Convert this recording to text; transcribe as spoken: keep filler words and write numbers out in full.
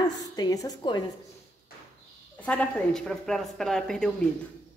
Tem essas coisas. Sai da frente pra, pra, ela, pra ela perder o medo.